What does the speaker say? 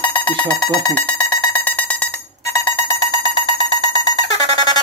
কি শখ করে।